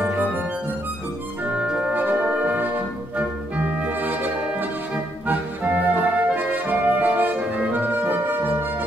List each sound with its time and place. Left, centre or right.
0.0 s music: right
1.9 s music: right
3.2 s brass instrument: right